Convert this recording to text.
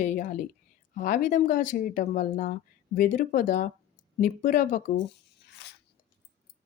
చేయాలి. ఆ విధంగా చేయటం వలన వెదురు పొద నిప్పురవ్వకు.